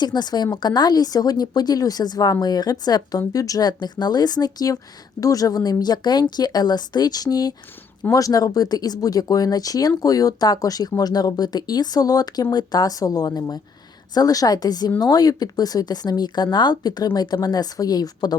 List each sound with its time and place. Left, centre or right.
0.0 s speech: left